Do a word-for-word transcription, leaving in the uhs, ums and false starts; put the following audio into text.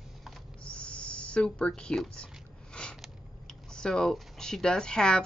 Super cute. So she does have